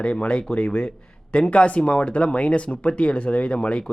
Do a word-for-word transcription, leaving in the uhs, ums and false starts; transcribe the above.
மழை குறைவு. தென்காசி மாவட்டத்தில் மைனஸ் முப்பத்தி ஏழு சதவீதம் மழை.